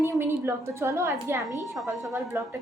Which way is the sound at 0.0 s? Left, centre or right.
Right.